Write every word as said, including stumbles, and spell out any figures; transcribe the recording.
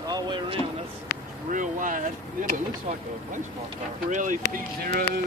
All the way around, that's real wide. Yeah, but it looks like a baseball card. Pirelli P zero.